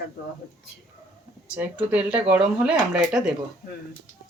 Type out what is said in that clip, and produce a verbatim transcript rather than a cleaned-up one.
দেওয়া হচ্ছে। আচ্ছা, একটু তেলটা গরম হলে আমরা এটা দেব। হুম।